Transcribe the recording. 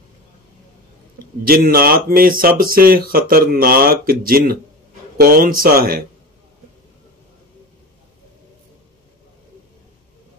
जिन्नात में सबसे खतरनाक जिन कौन सा है?